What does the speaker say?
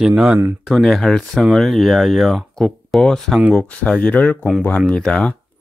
는 두뇌 활성을 위하여 국보 삼국사기를 공부합니다.